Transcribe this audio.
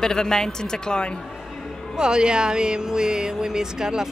Bit of a mountain to climb. Well, yeah, I mean, we miss Carla.